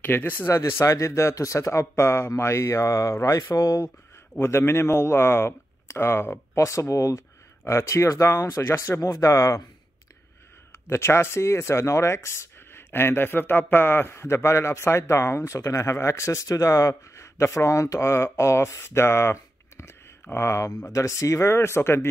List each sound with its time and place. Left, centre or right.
0.0 s speech: left
0.5 s speech: left
4.4 s speech: left
6.5 s speech: left
7.6 s speech: left
10.7 s speech: left
20.3 s speech: left
20.9 s speech: left